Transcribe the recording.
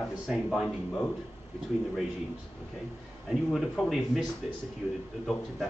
The same binding mode between the regimes, okay? And you would have probably have missed this if you had adopted that.